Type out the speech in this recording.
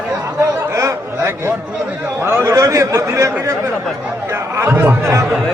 હે? બોલ્યો નહીં, બધું એમ કે આ.